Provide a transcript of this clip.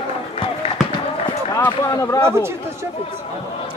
Ca pană, bravo! Ce te?